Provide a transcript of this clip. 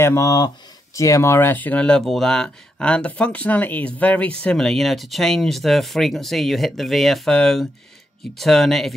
AMR, GMRS, you're going to love all that. And the functionality is very similar. You know, to change the frequency, you hit the VFO, you turn it. If